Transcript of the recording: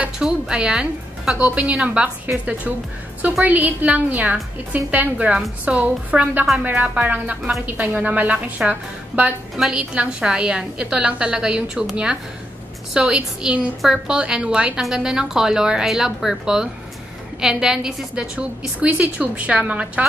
Tube, ayan. Pag open nyo ng box, here's the tube. Super liit lang niya. It's in 10 grams. So, from the camera, parang makikita nyo na malaki siya. But, maliit lang siya. Ayan. Ito lang talaga yung tube niya. So, it's in purple and white. Ang ganda ng color. I love purple. And then, this is the tube. Squeezy tube siya, mga chubs.